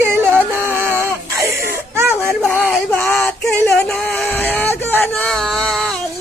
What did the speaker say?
খাইল না, আমার ভাই ভাত খাইল না এখন।